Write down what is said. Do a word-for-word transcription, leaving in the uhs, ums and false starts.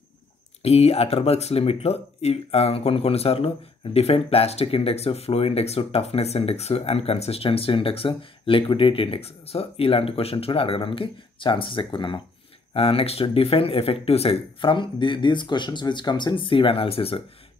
ఈ అటర్బర్గ్స్ లిమిట్లో ఈ కొన్ని కొన్నిసార్లు define plastic index, flow index, toughness index and consistency index, liquidity index. So ఇలాంటి క్వశ్చన్స్ కూడా అడగడానికి ఛాన్సెస్ ఎక్కువ ఉందమ్మా. Next define effective size from the these questions which comes in sieve analysis.